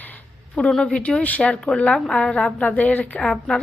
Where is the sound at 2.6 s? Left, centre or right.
Left.